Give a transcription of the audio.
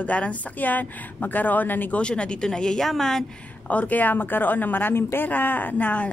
Magarang sasakyan, magkaroon ng negosyo na dito na yayaman, or kaya magkaroon ng maraming pera na.